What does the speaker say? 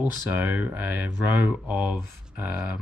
Also a row of